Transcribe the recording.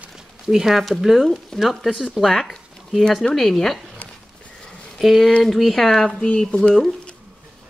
We have the blue. Nope, this is black. He has no name yet. And we have the blue.